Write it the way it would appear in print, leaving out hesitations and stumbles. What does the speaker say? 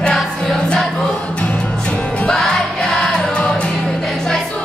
Pracując za dwóch, czuwaj wiaro i wytężaj słuch.